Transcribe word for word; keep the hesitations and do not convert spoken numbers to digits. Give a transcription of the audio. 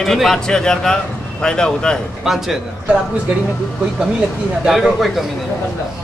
पाँच छः हजार का फायदा होता है। पाँच छः हजार। सर, आपको इस गाड़ी में कोई, कोई कमी लगती है? मेरे को कोई कमी नहीं है।